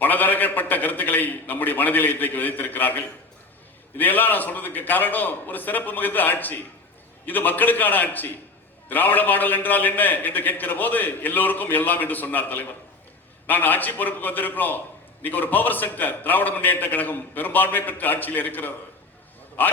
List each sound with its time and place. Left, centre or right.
0.0 s a man's voice: left